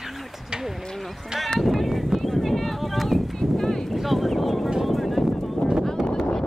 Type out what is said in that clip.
I don't know what to do. Anyone else? Let's go, let's go, over, over, nice job, Oliver.